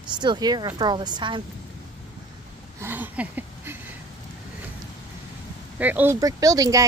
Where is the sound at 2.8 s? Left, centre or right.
Centre.